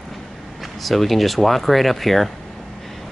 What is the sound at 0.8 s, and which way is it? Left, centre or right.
Speech, centre.